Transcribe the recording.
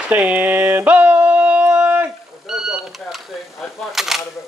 Stand by! No double tap thing. I talked him out of it.